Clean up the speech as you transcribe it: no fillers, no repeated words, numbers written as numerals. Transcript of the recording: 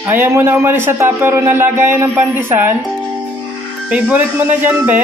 Ayaw mo na umalis sa tupperware na lagayan ng pandesal? Favorite mo na dyan, be?